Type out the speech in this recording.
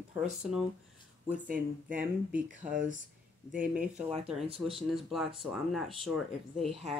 Personal within them because they may feel like their intuition is blocked. So I'm not sure if they